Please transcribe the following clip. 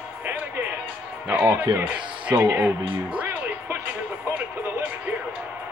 And again. That RKO is so overused. Really pushing his opponent to the limit here.